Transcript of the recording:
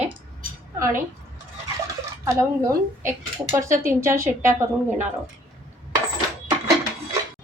आणि हलवून घेऊन एक कुकरच्या 3-4 शिट्ट्या करून घेणार आहोत.